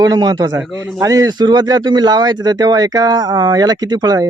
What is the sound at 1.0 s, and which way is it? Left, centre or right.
Speech, right.